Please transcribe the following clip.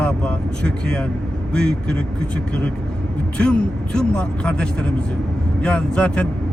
Aba, Çökeyen, Büyük Kırık, Küçük Kırık, bütün kardeşlerimizi. Yani zaten.